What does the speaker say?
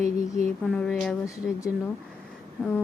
এদিকে 15ই আগস্টের জন্য।